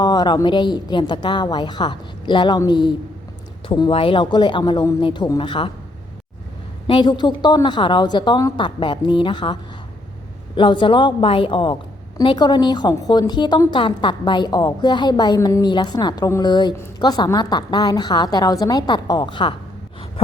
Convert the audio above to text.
เราไม่ได้เตรียมตะกร้าไว้ค่ะ และเรามี ถุงไว้เราก็เลยเอามาลงในถุงนะคะ ในทุกๆต้นนะคะ เราจะต้องตัดแบบนี้นะคะ เราจะลอกใบออก ในกรณีของคนที่ต้องการตัดใบออกเพื่อให้ใบมันมีลักษณะตรงเลย ก็สามารถตัดได้นะคะ แต่เราจะไม่ตัดออกค่ะ